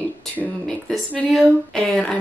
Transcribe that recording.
To make this video, and I'm